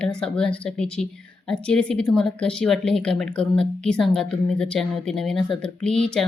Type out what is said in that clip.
साबुदाण्याच्या चकलीची आजची रेसिपी तुम्हाला कशी वाटली हे कमेंट करून नक्की सांगा. तुम्ही जर चॅनलवरती नवीन असाल तर प्लीज चॅनल.